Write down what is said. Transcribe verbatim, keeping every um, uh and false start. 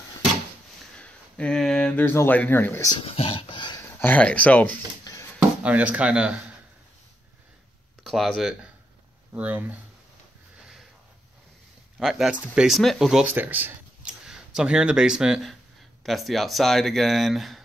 And there's no light in here anyways. All right, so, I mean, that's kinda the closet room. All right, that's the basement. We'll go upstairs. So I'm here in the basement. That's the outside again.